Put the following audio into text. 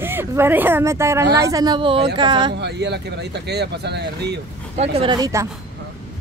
Pero ya me meta gran Liza en la boca. Allá pasamos ahí a la quebradita aquella, pasar en el río. ¿Cuál quebradita?